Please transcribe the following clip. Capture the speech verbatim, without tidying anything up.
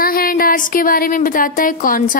Hand arts के बारे में बताता है, कौन सा।